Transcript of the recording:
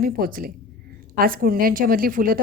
मी पोचले. आज कुंड्यांच्या मधली फुलं तर.